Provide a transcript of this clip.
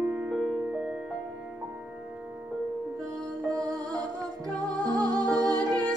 The love of God is